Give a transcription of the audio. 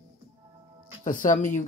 For some of you